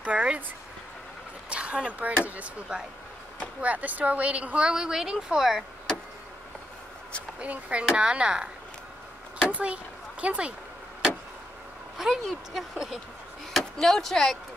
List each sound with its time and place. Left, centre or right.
0.0 s speech: right
1.5 s speech: right
3.6 s a woman's voice: right; by 5.6 s centre
7.3 s a woman's voice: right
9.5 s a woman's voice: right
12.0 s speech: centre